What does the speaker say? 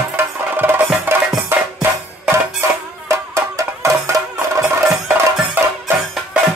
(no speech)